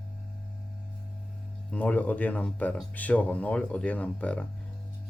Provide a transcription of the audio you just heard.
0,1 ампера. Всього 0,1 ампера.